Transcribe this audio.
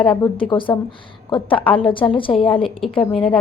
అభివృద్ధి కోసం కొత్త ఆలోచనలు చేయాలి. ఇక మీనరాశి.